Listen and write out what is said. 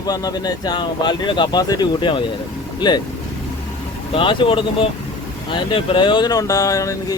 എന്നാൽ പിന്നെ ബാറ്ററിയുടെ കപ്പാസിറ്റി കൂട്ടിയാൽ മതിയായിരുന്നു അല്ലേ? കാശ് കൊടുക്കുമ്പോൾ അതിന്റെ പ്രയോജനം ഉണ്ടാകണമെങ്കിൽ.